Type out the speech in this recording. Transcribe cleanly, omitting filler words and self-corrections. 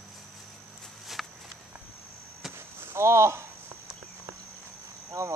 Oh.